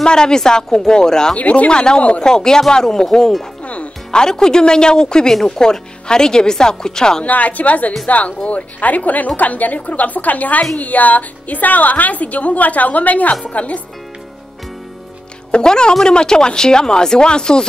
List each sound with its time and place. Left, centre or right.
0.0 s speech: centre
1.3 s a woman's voice: left
1.7 s speech: left
2.2 s speech: centre
3.6 s music: left
4.1 s speech: centre
7.2 s a woman's voice: left
15.5 s speech: centre